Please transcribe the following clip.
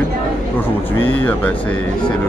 Aujourd'hui, c'est le